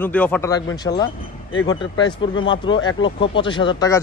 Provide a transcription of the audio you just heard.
এই অফারটা রাখবো ইনশাল্লাহ। এই ঘরটার প্রাইস পড়বে মাত্র 1,85,000 টাকা।